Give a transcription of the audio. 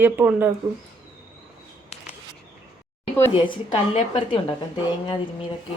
ഇടിയപ്പം ഉണ്ടാക്കും. ഇപ്പോൾ ഇച്ചിരി കല്ലേപ്പരത്തി ഉണ്ടാക്കാം, തേങ്ങ തിരുമ്മിയതൊക്കെ.